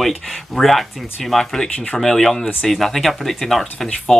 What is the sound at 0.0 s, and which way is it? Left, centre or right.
Speech, centre.